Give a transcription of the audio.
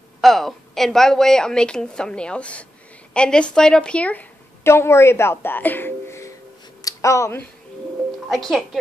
Oh, and by the way, I'm making thumbnails. And this light up here, don't worry about that. I can't get